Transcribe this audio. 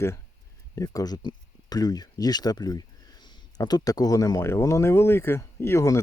Як кажуть, плюй, їж та плюй. А тут такого немає. Воно невелике і його не